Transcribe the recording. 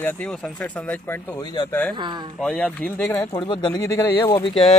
जाती है, वो sunset sunrise point तो हो ही जाता है। हाँ। और ये आप झील देख रहे हैं, थोड़ी बहुत गंदगी दिख रही है, वो अभी क्या है।